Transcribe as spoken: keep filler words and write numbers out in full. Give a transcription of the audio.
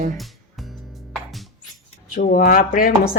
જુઓ, આપણે મસાલો.